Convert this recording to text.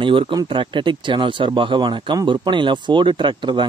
அனைவருக்கும் Tractor Tech channel சார்பாக வணக்கம். விற்பனையில் ஃபோர்டு டிராக்டர் தாங்க.